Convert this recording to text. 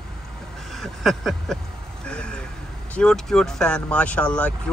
Cute cute fan, ماشاءاللہ۔